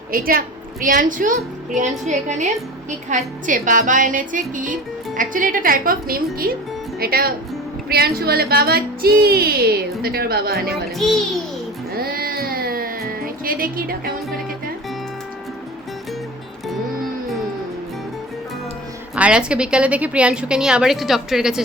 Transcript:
এইটা প্রিয়াংশু, প্রিয়াংশু এখানে কি খাচ্ছে? বাবা এনেছে কি? অ্যাকচুয়ালি এটা টাইপ অফ নিমকি। এটা প্রিয়াংশু বলে বাবা চিপস, এটা ওর বাবা আনে বলে। হ্যাঁ, খেয়ে দেখি দাও কেমন করে খেতে হয়। আর আজকে বিকালে দেখি প্রিয়াংশুকে নিয়ে আবার একটু ডক্টরের কাছে।